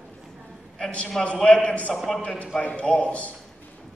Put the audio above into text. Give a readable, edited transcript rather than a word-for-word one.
And she must work and supported by boards.